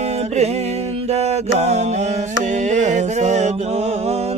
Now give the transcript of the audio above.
वृंद गण।